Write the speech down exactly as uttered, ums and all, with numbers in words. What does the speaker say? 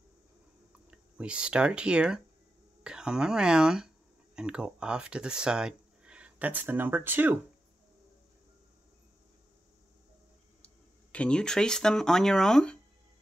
We start here, come around, and go off to the side. That's the number two. Can you trace them on your own?